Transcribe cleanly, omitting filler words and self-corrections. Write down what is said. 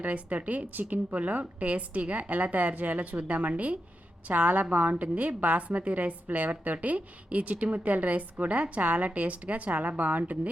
Rice తోటి chicken pulao టేస్టీగా ఎలా తయారు చేయాలో చూద్దామండి. చాలా బాగుంటుంది. బాస్మతి రైస్ ఫ్లేవర్ తోటి ఈ చిట్టి ముత్యాల రైస్ కూడా చాలా టేస్ట్గా చాలా బాగుంటుంది.